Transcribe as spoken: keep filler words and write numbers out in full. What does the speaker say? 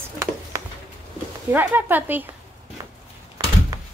Be right back, puppy.